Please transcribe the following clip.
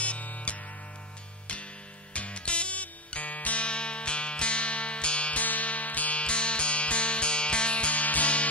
(no speech)